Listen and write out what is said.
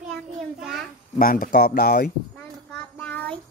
បានប្រកបដោយ បានប្រកបដោយ។